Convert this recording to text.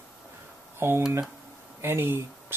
own any